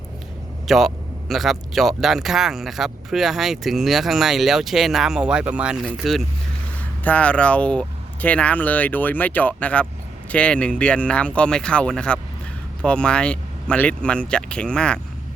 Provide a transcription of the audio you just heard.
เจาะนะครับ เจาะด้านข้างนะครับ เพื่อให้ถึงเนื้อข้างในแล้วแช่น้ำเอาไว้ประมาณ1คืน ถ้าเราแช่น้ำเลยโดยไม่เจาะนะครับ แช่1เดือนน้ำก็ไม่เข้านะครับ เพราะไม้เมล็ดมันจะแข็งมาก